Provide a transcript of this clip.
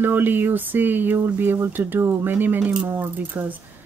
Slowly you see you will be able to do many, many more, because